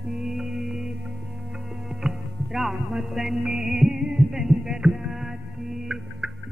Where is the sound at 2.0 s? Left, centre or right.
Centre.